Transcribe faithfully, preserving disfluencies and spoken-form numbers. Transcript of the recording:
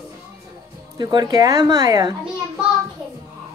Que cor que é, Maia? A minha marking pen.